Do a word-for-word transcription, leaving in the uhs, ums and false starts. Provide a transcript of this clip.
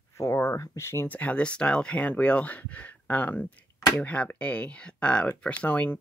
For machines that have this style of hand wheel, um, you have a, uh, for sewing.